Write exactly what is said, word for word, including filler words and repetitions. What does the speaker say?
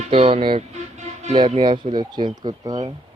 তো অনেক প্লেয়ার নিয়ে আসলে চেঞ্জ করতে হয়।